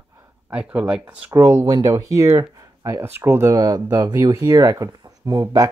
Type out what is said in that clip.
I could like scroll window here. I scroll the view here. I could move back.